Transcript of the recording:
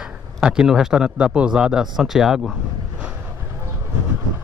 Aqui no restaurante da pousada Santiago.